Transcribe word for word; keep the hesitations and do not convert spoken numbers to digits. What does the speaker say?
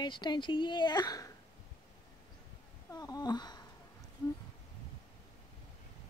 Don't you? Yeah. Oh.